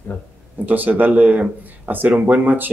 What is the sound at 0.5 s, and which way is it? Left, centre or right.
Speech, right.